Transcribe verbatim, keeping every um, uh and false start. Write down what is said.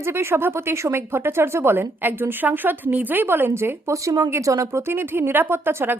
BJP সভাপতি শমীক ভট্টাচার্য বলেন, একজন সাংসদ নিজেই বলেন যে পশ্চিমবঙ্গে জনপ্রতিনিধি নিরাপত্তা ছাড়া।